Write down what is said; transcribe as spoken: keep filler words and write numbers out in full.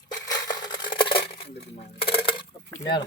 લેડો.